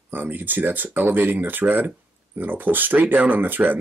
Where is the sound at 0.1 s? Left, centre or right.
Right.